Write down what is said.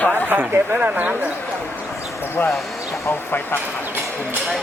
เก็บแล้วนะน้ำเนี่ย ผมว่าจะเอาไฟตาข่ายคุม